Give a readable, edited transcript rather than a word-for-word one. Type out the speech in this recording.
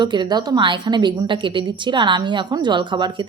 কেটে দাও। তো মা এখানে বেগুনটা কেটে দিচ্ছিল, আর আমি এখন জলখাবার খেতে।